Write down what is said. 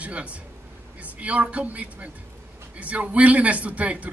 Is your commitment, is your willingness to take to